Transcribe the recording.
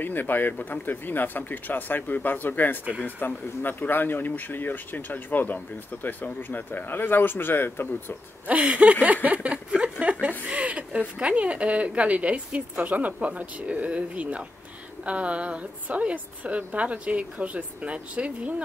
Inny bajer, bo tamte wina w tamtych czasach były bardzo gęste, więc tam naturalnie oni musieli je rozcieńczać wodą, więc tutaj są różne te. Ale załóżmy, że to był cud. W Kanie Galilejskiej stworzono ponoć wino. Co jest bardziej korzystne? Czy wino